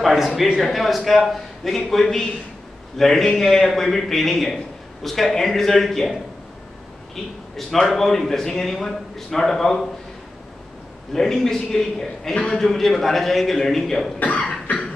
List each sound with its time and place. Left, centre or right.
0.0 s a man's voice: centre
7.5 s a man's voice: centre
11.1 s a man's voice: centre
14.2 s cough: left